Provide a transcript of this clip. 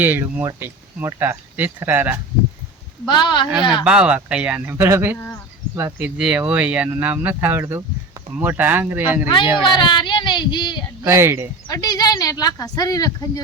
મોટી મોટા ચિથરારા. બાવા હે. અમે બાવા કયા ને, બરાબર. હા. બાકી જે હોય એનું નામ નથી આવડતું. મોટા આંગરે આંગરે જેવડા વાળા રહ્યા ને જી કઈડે. અડી જાય ને એટલે આખા શરીરે ખંજોર.